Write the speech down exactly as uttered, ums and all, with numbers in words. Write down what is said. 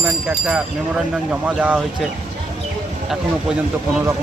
একটা মেমোরান্ডাম জমা দেওয়া হয়েছে, এখনও পর্যন্ত কোনো রকম।